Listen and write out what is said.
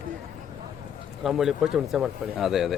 ರಾಂಬಳ್ಳಿ post ಹುಣಸೆ ಮಠಪಳ್ಳಿ. ಅದೇ.